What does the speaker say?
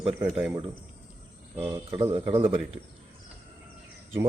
ಬರ್ಪಿನ ಟೈಮುಡು ಕಡಲ್ದ ಬರಿಟ್.